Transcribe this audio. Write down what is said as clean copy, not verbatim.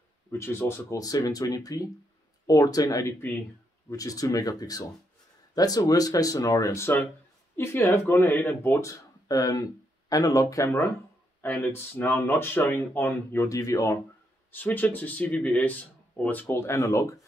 which is also called 720p, or 1080p, which is 2 megapixel. That's a worst case scenario. So if you have gone ahead and bought an analog camera and it's now not showing on your DVR, switch it to CVBS, or what's called analog.